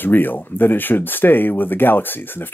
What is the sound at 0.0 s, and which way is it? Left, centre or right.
Speech, left.